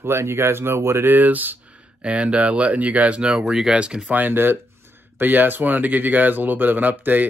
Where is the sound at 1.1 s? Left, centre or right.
Right.